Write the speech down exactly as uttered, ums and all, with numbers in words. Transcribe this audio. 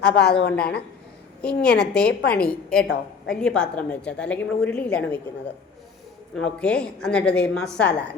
അപ്പോൾ അതുകൊണ്ടാണ് ഇങ്ങനത്തെ പണി കേട്ടോ. വലിയ പാത്രം വെച്ചത്, അല്ലെങ്കിൽ നമ്മൾ ഉരുളിയിലാണ് വെക്കുന്നത്. ഓക്കെ, എന്നിട്ട് ദേ മസാല.